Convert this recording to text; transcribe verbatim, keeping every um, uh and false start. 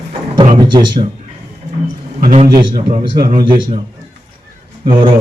Promise చేసిన, announce చేసిన, ప్రామిస్గా announce చేసిన గౌరవ.